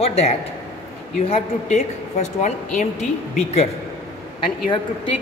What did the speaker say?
For that, you have to take first one empty beaker and you have to take